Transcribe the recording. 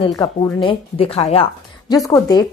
अनिल कपूर ने दिखाया, जिसको देख।